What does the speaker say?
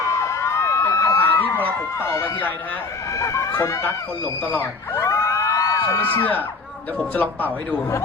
เป็นคาถาที่พอเราผมเป่าไปทีไรนะฮะ คนรักคนหลงตลอด ถ้าไม่เชื่อ เดี๋ยวผมจะลองเป่าให้ดู